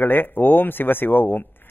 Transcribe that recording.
Om Shiva Shiva Om.